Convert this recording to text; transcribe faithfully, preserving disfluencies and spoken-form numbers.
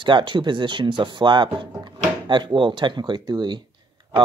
It's got two positions of flap, well, technically three.